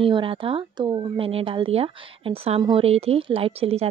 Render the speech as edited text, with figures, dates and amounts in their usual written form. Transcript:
नहीं हो रहा था तो मैंने डाल दिया। एंड शाम हो रही थी, लाइट चली जाती।